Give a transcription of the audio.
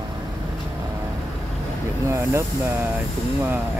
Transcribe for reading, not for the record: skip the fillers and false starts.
Những lớp chúng.